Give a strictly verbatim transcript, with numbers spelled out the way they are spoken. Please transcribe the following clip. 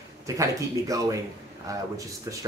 to kind of keep me going, uh, which is the